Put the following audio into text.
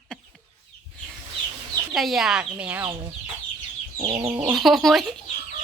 ก็อยากแมว โอ้ย